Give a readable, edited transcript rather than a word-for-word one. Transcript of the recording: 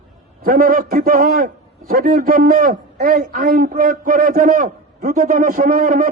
যেন রক্ষিত হয়, সেটির জন্য এই আইন প্রয়োগ করে যেন দ্রুততম সময়ের মধ্যে।